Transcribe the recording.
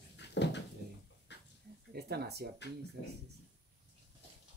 Sí. Esta nació aquí. Esta es.